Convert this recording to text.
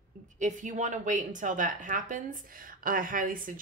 If you want to wait until that happens, I highly suggest.